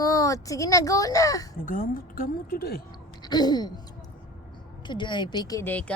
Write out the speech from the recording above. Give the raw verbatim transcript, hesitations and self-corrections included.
Sige na, go na. Nagamot, gamot yun eh. Tudo ay piki day ka.